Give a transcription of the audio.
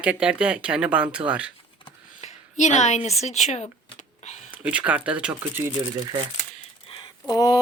Paketlerde kendi bantı var. Yine aynısı çöp. 3 kartta da çok kötü gidiyoruz Efe. Oo.